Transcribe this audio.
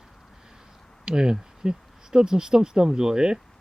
예, 쓰다듬 좋아해.